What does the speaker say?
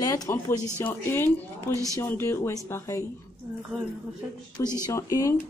Lettre en position 1, position 2, ou est-ce pareil? Refaites. Position 1,